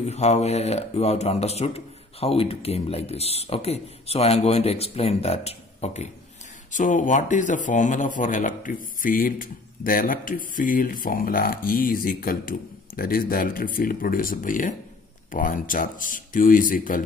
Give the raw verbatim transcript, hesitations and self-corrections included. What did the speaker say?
You have a, you have to understood how it came like this. Okay, so I am going to explain that. Okay, so what is the formula for electric field? The electric field formula E is equal to, that is the electric field produced by a point charge, Q is equal